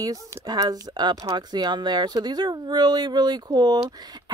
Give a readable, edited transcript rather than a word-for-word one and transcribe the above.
Has epoxy on there. So these are really, really cool.